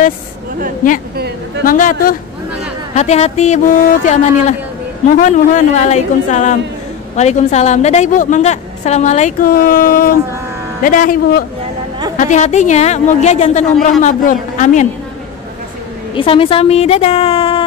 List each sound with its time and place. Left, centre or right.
1.6 s a woman's voice: left
16.2 s a man's voice: left